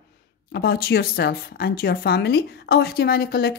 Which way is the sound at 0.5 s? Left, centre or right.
Left.